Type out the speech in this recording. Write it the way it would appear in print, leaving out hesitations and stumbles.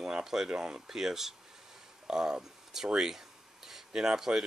When I played it on the PS3. Then I played